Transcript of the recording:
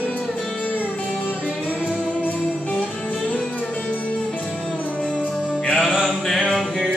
God, I'm down here.